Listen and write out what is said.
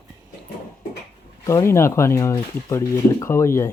તળી નાખવાની હવે એટલી પડી એટલે ખવાઈ જાય.